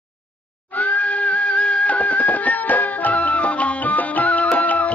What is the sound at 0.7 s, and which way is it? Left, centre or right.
Music, left.